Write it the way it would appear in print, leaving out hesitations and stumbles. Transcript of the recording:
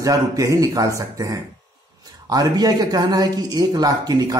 रुपये ही निकाल सकते हैं। आरबीआई का कहना है कि 1 लाख की निकासी।